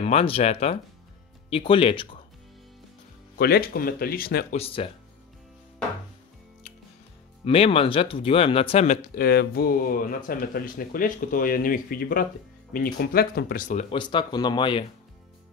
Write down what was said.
Манжета і колечко. Колечко металічне ось це. Ми манжету вдіваємо на це металічне колечко, того я не міг підібрати. Мені комплектом прислали. Ось так вона має.